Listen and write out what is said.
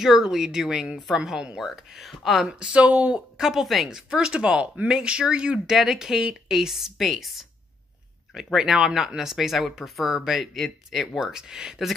Surely doing from home work. So couple things. First of all, make sure you dedicate a space. Like right now, I'm not in a space I would prefer, but it works. There's a